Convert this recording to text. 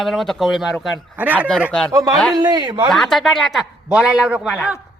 मामीला म्हणतो कवळी मारू कान, हात धरू कान. ओ, मामील नाही, मामील. दातच पाडले आता, बोलायला लावू नको मला.